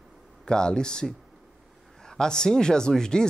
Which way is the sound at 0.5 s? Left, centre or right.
Centre.